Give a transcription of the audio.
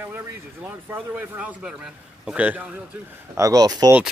Yeah, whatever easier. As long as farther away from the house, the better, man. Okay. Downhill too. I'll go a full